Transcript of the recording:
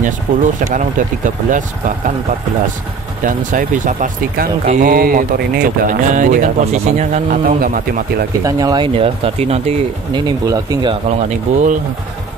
10, sekarang udah 13 bahkan 14. Dan saya bisa pastikan Jadi, kalau motor ini udah sembuh ya, cobanya ini kan posisinya kan atau nggak mati-mati lagi. Kita nyalain ya tadi, nanti ini nimbul lagi nggak? Kalau nggak nimbul.